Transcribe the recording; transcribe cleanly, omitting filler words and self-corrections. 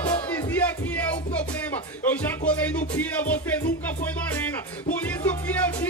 Hipocrisia que é o problema. Eu já colei no Pira, você nunca foi no Arena. Por isso que eu digo.